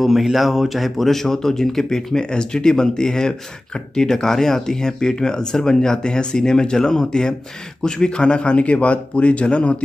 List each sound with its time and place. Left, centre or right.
0.0 s speech: centre; by 9.8 s left